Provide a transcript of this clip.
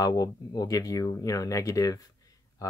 will give you, negative